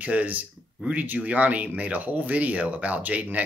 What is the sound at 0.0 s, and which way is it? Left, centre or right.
Speech, right.